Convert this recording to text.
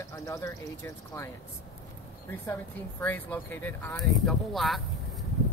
Another agent's clients. 317 Frey is located on a double lot.